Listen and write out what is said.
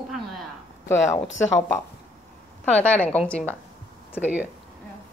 胖了呀？对啊，我吃好饱，胖了大概2公斤吧，这个月。